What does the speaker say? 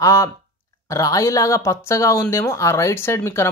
ఆ రాయిలాగా పచ్చగా ఉందేమో ఆ రైట్ సైడ్ మీకు.